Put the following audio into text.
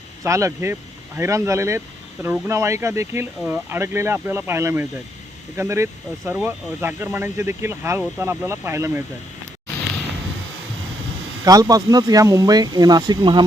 चालक हे हैराण झालेले आहेत, तर रुग्णवाहिका देखील अडकलेल्या आपल्याला पाहायला मिळत आहेत. एकंदरीत सर्व चाकरमान्यांचे देखील हाल होताना आपल्याला पाहायला मिळत आहेत. कालपासूनच या मुंबई नाशिक.